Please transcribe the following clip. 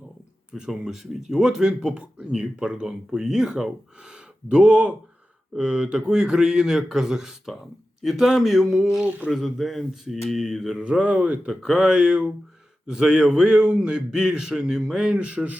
У всьому світі. От він ні, пардон, поїхав до такої країни, як Казахстан. І там йому президент цієї держави Токаєв заявив не більше, не менше,